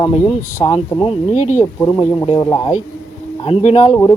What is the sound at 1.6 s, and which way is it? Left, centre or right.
Speech, centre.